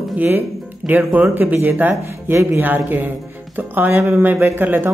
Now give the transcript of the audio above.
ये 1.5 करोड़ के विजेता है, ये बिहार के हैं। तो और यहाँ पे मैं बैक कर लेता हूँ।